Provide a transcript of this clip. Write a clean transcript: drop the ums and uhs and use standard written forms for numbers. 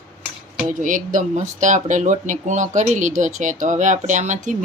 તો જો એકદમ મસ્ત આપણે લોટને કૂણો કરી લીધો છે. તો હવે આપણે આમાંથી